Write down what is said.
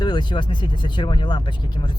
Дивились, чи у вас не світяться червоні лампочки, які можуть.